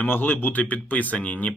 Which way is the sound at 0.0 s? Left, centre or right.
Left.